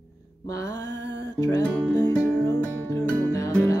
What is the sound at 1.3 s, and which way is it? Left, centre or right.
Music, left.